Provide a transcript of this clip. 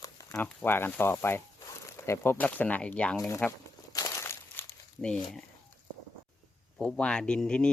เอาว่ากันต่อไป แต่พบลักษณะอีกอย่างหนึ่งครับ นี่ พบว่าดินที่นี่